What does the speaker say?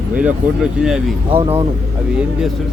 వేల కోట్లు వచ్చినాయి అవి. అవునవును. అవి ఏం చేస్తారు?